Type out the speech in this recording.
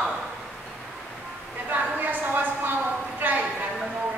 Me pahn wia sawas mwahu ong kitail nan momour